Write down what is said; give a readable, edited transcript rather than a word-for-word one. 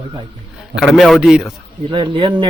ಕಡಿಮೆ ಅವಧಿ ಇದೆ ಸರ್. ಇಲ್ಲ, ಇಲ್ಲಿ ಏನು.